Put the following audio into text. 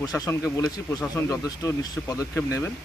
প্রশাসনকে বলেছি, প্রশাসন যথেষ্ট নিশ্চয় পদক্ষেপ নেবেন।